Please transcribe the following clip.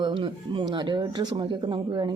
മൂന്നാല് ഡ്രസ്സുമൊക്കെ നമുക്ക് വേണമെങ്കിൽ.